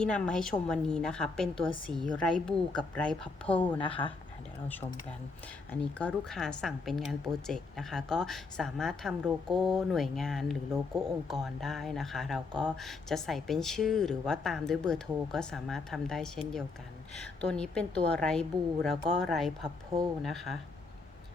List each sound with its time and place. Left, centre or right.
0.0 s a woman's voice: centre
1.5 s speech: left
1.9 s a woman's voice: centre
3.8 s speech: left
5.8 s a woman's voice: centre